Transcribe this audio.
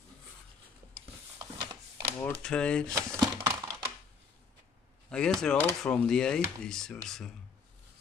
More tapes. I guess they're all from the 80s or so.